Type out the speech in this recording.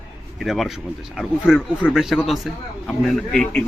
এটা 1250। আর উপরের প্রাইসটা কত আছে আপনার?